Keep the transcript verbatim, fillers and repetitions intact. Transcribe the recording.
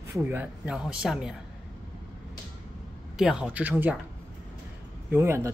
复原，然后下面垫好支撑件，永远的。